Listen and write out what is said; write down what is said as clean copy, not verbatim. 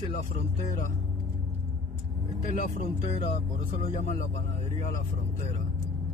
La Frontera. Esta es la frontera, por eso lo llaman la panadería La Frontera.